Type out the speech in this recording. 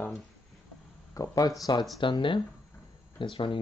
Got both sides done now. It's running.